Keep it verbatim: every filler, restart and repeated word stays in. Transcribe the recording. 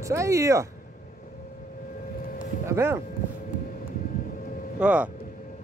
Isso aí, ó. Tá vendo? Ó.